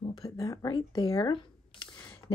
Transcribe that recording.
We'll put that right there.